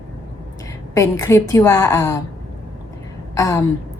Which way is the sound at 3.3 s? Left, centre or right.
Centre.